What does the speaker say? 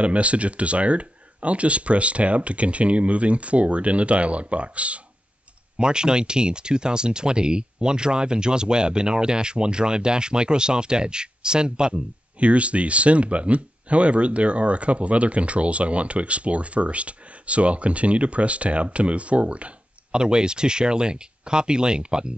A message if desired. I'll just press Tab to continue moving forward in the dialog box. March 19, 2020, OneDrive and JAWS Webinar dash OneDrive dash Microsoft Edge, send button. Here's the send button. However, there are a couple of other controls I want to explore first, so I'll continue to press Tab to move forward. Other ways to share link, copy link button.